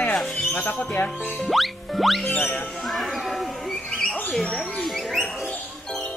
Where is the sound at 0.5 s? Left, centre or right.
Left.